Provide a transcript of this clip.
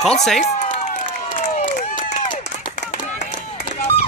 Called safe.